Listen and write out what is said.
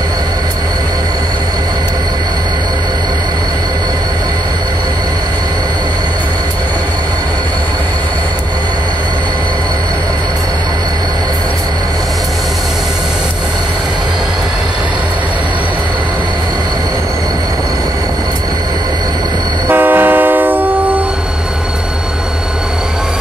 (no speech)